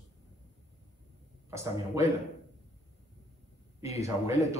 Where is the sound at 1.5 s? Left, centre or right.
Centre.